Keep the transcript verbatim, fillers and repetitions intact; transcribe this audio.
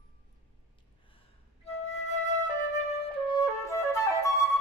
(no speech)